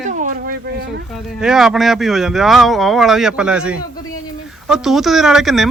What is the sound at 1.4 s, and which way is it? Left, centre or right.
Speech, centre.